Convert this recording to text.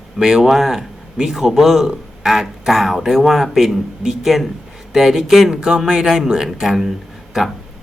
แม้ว่ามิคอเบอร์อาจกล่าวได้ว่าเป็นดิกเกนส์ แต่ดิกเกนส์ก็ไม่ได้เหมือนกันกับ